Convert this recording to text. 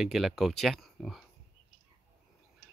Bên kia là cầu Chét.